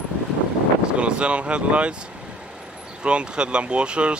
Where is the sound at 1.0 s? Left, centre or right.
Right.